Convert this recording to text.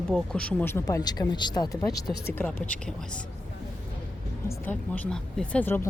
Боку, що можна пальчиками читати. Бачите, ось ці крапочки. Ось. Ось так можна. І це зроблено.